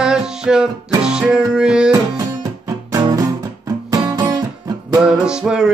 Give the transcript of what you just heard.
I shot the sheriff, but I swear.